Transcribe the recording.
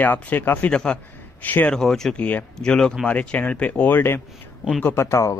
आपसे काफ़ी दफ़ा शेयर हो चुकी है। जो लोग हमारे चैनल पे ओल्ड हैं उनको पता होगा।